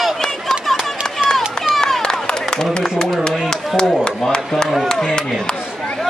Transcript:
Unofficial winner, lane 4, Mike Dunn with Canyons.